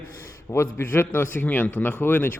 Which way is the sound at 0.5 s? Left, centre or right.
Left.